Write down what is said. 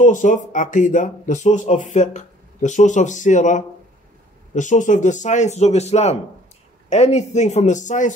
Source of Aqidah, the source of fiqh, the source of Seerah, the source of the sciences of Islam. Anything from the science